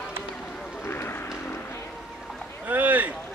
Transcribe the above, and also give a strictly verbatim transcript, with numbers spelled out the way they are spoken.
Hey!